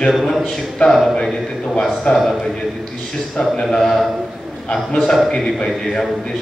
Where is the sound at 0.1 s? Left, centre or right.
Centre.